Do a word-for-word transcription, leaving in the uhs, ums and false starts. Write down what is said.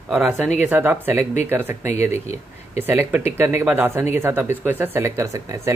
और आसानी के साथ आप सेलेक्ट भी कर सकते हैं। ये देखिए, ये सेलेक्ट पर टिक करने के बाद आसानी के साथ आप इसको ऐसा सेलेक्ट कर सकते हैं।